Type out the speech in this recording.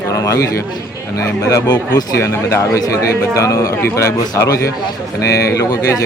કરવામાં આવ્યું છે અને બધા બહુ ખુશ છે અને બધા આવે છે તે બધાનો અભિપ્રાય બહુ સારો છે અને એ લોકો કહે છે.